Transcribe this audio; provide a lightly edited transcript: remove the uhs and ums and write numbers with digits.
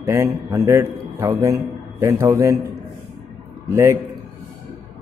10, 100, 1000, 10,000, lakh.